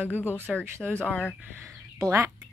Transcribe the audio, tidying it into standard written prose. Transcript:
A Google search, those are black.